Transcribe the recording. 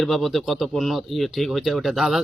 বাবদে কত পণ্য ঠিক হয়েছে ওটা দাদা।